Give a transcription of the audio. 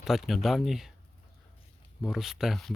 Достатньо давній, бо росте.